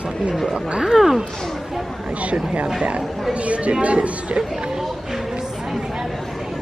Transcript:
Let me look. Wow. I should have that statistic.